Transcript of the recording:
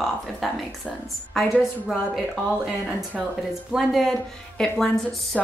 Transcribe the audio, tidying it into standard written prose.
Off, if that makes sense. I just rub it all in until it is blended. It blends so